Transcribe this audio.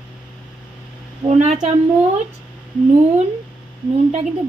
0.75 চামচ নুন। নুনটা কিন্তু